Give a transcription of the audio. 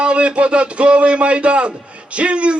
Податковий майдан. Чим він